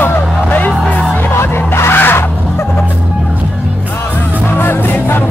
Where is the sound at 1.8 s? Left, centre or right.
Left.